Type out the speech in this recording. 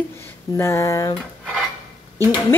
Na.